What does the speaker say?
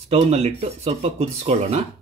ಸ್ಟವ್ನಲ್ಲಿಟ್ಟು ಸ್ವಲ್ಪ ಕುದಿಸ್ಕೊಳ್ಳೋಣ.